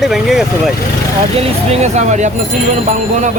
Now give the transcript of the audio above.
ভেঙে গেছে ভাই। অরিজিনাল স্প্রিং এর সাবারি আপনার চিনবেন বাংবো না।